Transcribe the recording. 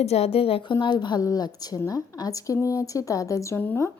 যাদের এখন আর ভালো লাগছে না, আজকে নিয়েছি তাদের জন্য।